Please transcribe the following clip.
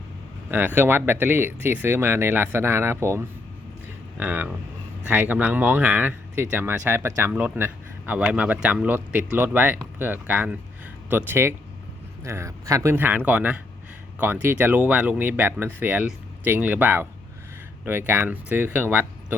เครื่องวัดแบตเตอรี่ที่ซื้อมาใน Lazada นะครับผม ใครกำลังมองหาที่จะมาใช้ประจำรถนะ เอาไว้มาประจำรถติดรถไว้เพื่อการตรวจเช็ค ขั้นพื้นฐานก่อนนะ ก่อนที่จะรู้ว่าลูกนี้แบตมันเสียจริงหรือเปล่า โดยการซื้อเครื่องวัดตัว